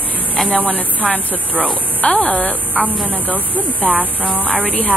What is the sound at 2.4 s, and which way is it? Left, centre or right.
Speech, left.